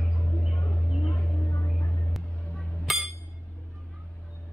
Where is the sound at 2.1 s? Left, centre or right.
Centre.